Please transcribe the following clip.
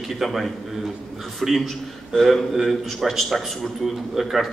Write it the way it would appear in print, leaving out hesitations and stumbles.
Aqui também referimos, dos quais destaco sobretudo a Carta.